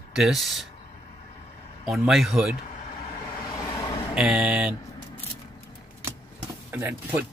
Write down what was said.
This on my hood, and then put